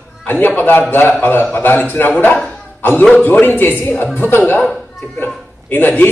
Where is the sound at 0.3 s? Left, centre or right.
Left.